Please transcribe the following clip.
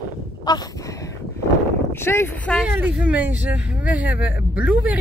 8, 7, 5. Ja, lieve mensen, we hebben blueberry.